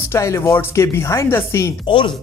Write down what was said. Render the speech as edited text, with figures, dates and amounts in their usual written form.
Style awards के behind the scene और।